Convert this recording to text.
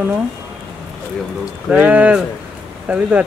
अभी हम लोग सर तभी तो।